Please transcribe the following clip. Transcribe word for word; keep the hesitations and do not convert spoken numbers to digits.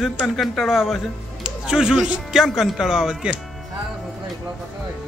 તને કંટાળો આવે છે? શું શું કેમ કંટાળો આવે છે કે? છોકરો એકલો.